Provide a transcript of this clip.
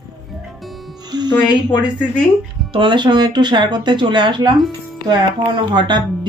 তো এই পরিস্থিতি তোমাদের সঙ্গে একটু শেয়ার করতে চলে আসলাম। তো এখন হঠাৎ।